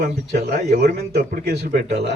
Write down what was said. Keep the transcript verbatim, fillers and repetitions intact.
పంపించాలా, ఎవరి మీద తప్పుడు కేసులు పెట్టాలా?